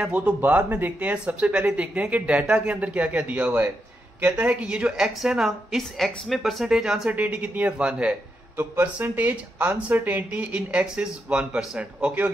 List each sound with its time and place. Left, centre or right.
0.0 s speech: centre
7.1 s a woman's voice: centre